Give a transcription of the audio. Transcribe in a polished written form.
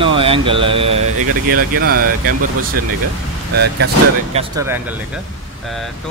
Angle ඒකට කියලා කියන කැම්බර් පොසිෂන් එක, කැස්ටර් ඇන්ගල් එක.